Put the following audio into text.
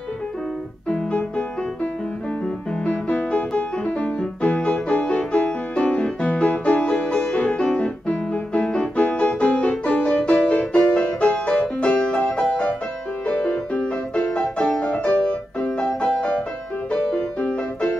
(no speech)